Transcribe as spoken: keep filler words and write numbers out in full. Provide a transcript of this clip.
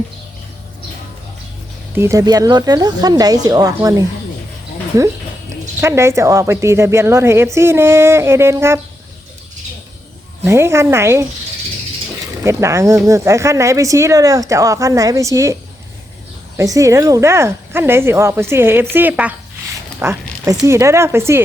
ตีทะเบียนรถนะเด้อคันใดสิออกวันนี้ หึ คันใดจะออกไปตีทะเบียนรถให้ FC แน่เอเดนครับ ไหนคันไหน เฮ็ดหนาเงือกเงือกไอ้คันไหนไปชี้เร็วๆจะออกคันไหนไปชี้ ไปชี้นะลูกเด้อคันใดสิออกไปชี้ให้ FC ปะ ปะไปชี้เด้อเด้อไปชี้